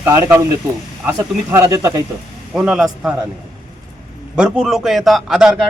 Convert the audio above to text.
Card काढून देतो, असं तुम्ही थारा देता का इथं? कोणालाच थारा नाही. भरपूर लोक येतात, आधार कार्ड.